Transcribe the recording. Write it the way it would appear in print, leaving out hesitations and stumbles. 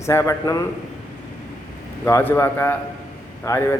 Visakhapatnam Gajuwaka 6000.